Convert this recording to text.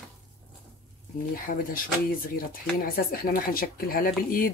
منيحة، بدها شوي صغيرة طحين على أساس إحنا ما حنشكلها لا بالايد.